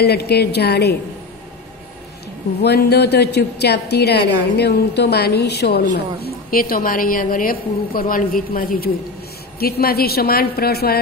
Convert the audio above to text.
લટકે ઝાડે, વંદો તો ચૂપચાપ તિરાડે અને હું તો બાની સોળમાં. એ તમારે અહીંયા આગળ પૂરું કરવાનું ગીતમાંથી જોયું. ગીતમાંથી સમાન પ્રશ્નવાળા.